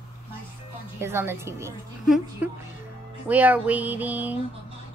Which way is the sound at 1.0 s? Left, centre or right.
Centre.